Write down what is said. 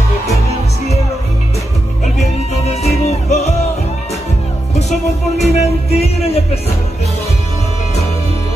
Que en el cielo el viento desdibujó su amor por mi mentira y a pesar de todo.